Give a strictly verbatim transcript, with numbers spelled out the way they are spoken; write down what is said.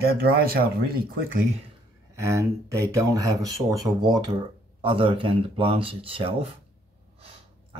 That dries out really quickly, and they don't have a source of water other than the plants itself.